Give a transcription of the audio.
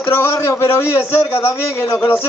Otro barrio, pero vive cerca también, que lo conocemos.